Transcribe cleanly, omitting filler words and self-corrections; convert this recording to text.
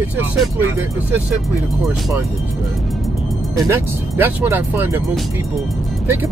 It's just simply the correspondence, man. And that's what I find that most people think about.